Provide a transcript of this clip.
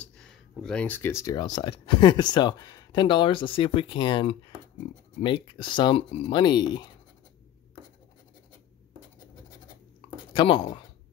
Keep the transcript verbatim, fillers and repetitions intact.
Dang skid steer outside. So ten dollars. Let's see if we can make some money. Come on.